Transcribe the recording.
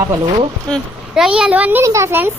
చేపలు, రొయ్యలు అన్నీ తింటారు ఫ్రెండ్స్.